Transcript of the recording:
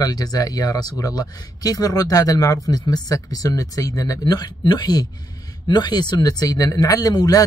الجزاء يا رسول الله. كيف نرد هذا المعروف؟ نتمسك بسنة سيدنا النبي، نحيي سنة سيدنا، نعلم أولادنا.